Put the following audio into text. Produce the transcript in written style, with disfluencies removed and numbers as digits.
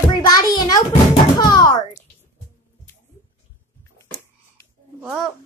Everybody, and open the card. Well,